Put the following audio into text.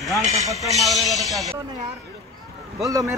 गांड पे पत्थर मार देगा तो क्या? बोल दो मेरा।